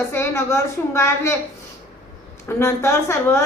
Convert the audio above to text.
असे नगर शृंगारले. नंतर सर्व.